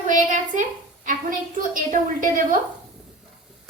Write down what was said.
হয়ে গেছে, এখন একটু এটা উল্টে দেব।